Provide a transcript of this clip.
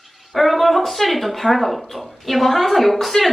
얼굴 확실히 좀 밝아졌죠? 이거 항상 욕실에